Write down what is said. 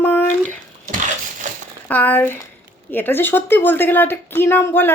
আর এটা যে সত্যি বলতে গেলে এটা কী নাম বলে?